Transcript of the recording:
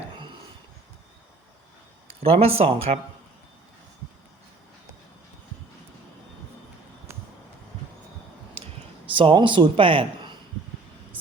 100มา2ครับ208